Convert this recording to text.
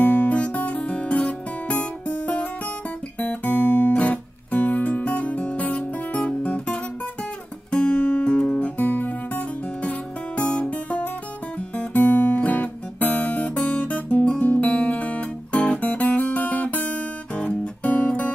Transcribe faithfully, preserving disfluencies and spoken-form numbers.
(no speech)